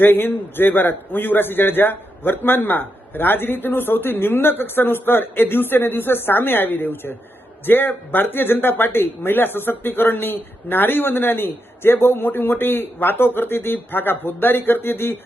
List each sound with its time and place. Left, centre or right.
0.0 s speech: left